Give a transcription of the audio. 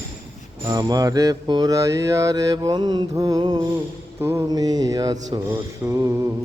আমারে পোড়াইয়া রে বন্ধু তুমি আছো।